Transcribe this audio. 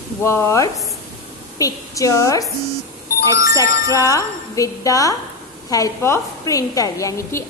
Words, pictures etcetera with the help of printer. यानी कि।